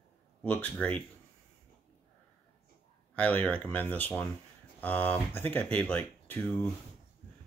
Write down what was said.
Looks great. Highly recommend this one. I think I paid like